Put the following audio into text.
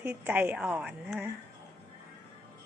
ที่ใจอ่อนนะ